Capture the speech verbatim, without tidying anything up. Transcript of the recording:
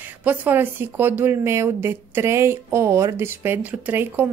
Poți folosi codul meu de trei ori, deci pentru trei.